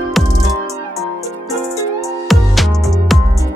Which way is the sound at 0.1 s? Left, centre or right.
Centre.